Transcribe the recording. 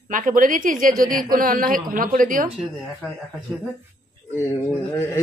মাকে বলে দিয়েছিস যে যদি কোনো অন্যায় হয় ক্ষমা করে দিও। ছেড়ে দে, একা একা ছেড়ে দে।